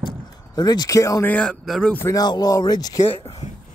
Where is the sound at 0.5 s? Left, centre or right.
Left.